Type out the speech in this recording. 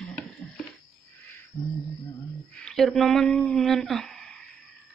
Hirap naman yan ah.